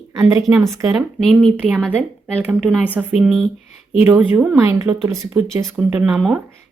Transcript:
అందరికీ నమస్కారం. నేను మీ Priyamadan. Welcome to noise of Vinny. ఈరోజు మా ఇంట్లో తులసి పూజ చేసుకుంటున్నాము.